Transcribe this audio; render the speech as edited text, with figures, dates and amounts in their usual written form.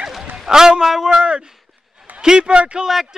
Oh my word! Keeper collector!